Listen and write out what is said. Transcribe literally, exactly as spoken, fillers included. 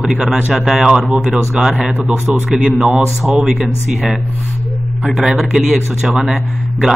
नौकरी करना चाहता है और वो बेरोज़गार है तो दोस्तों उसके लिए नौ सौ वैकेंसी है। ड्राइवर के लिए एक सौ चौवन है।